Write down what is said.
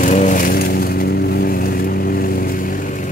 (no speech)